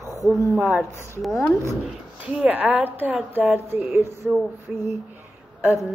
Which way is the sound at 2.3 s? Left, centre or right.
Right.